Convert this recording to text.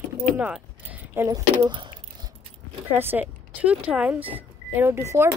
will not. And if you press it 2 times, it'll do 4.